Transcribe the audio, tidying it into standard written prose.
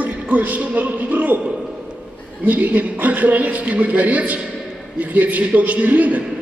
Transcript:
Кое-что народ Европы. Не видим королевский мы дворец и где цветочный рынок.